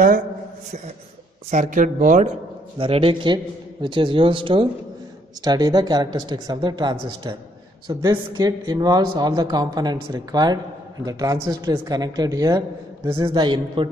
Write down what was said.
The circuit board, the ready kit, which is used to study the characteristics of the transistor. So this kit involves all the components required, and the transistor is connected here. This is the input.